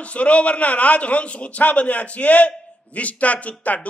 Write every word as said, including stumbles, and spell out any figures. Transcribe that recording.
સરોવરના રાજહંસ ઓછા બન્યા છીએ. વિષ્ટા ચુત્તા.